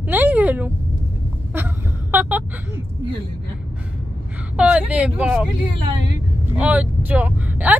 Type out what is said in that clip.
नहीं खेलूं। ये ले गया। अरे बाप। उसके लिए लाए। अच्छा।